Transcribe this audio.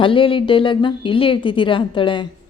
ಅಲ್ಲಿ ಹೇಳಿದ ಡೈಲಾಗ್ನ ಇಲ್ಲಿ ಹೇಳ್ತಿದ್ದೀರಾ ಅಂತಾಳೆ.